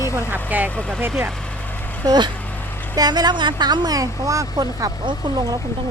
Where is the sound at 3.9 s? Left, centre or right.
Right.